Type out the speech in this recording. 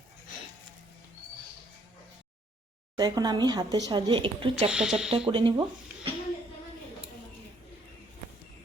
তো এখন আমি হাতের সাহায্যে একটু চ্যাপটা চ্যাপটা করে নিব।